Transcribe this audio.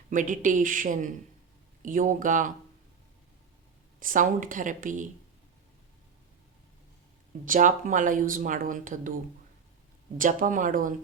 Meditation, yoga, sound therapy, ಜಾಪ್ ಮಾಲ use ಮಾಡುವಂಥದ್ದು, ಜಪ ಮಾಡುವಂಥದ್ದು.